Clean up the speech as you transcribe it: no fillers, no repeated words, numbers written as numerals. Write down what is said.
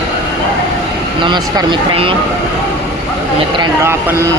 नमस्कार मित्रांनो, आपण.